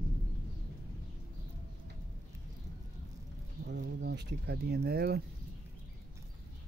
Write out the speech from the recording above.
Agora eu vou dar uma esticadinha nela.